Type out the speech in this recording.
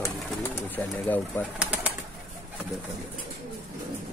कबूतरी वो चलेगा ऊपर। देखो।